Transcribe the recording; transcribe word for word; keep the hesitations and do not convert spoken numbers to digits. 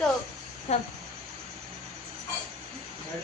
थांब.